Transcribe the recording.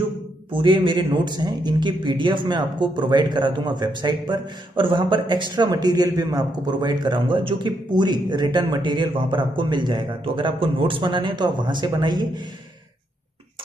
पूरे मेरे नोट्स हैं इनकी पीडीएफ मैं आपको प्रोवाइड करा दूंगा वेबसाइट पर, और वहां पर एक्स्ट्रा मटेरियल भी मैं आपको प्रोवाइड कराऊंगा जो कि पूरी रिटर्न मटेरियल वहां पर आपको मिल जाएगा। तो अगर आपको नोट्स बनाने हैं तो आप वहां से बनाइए।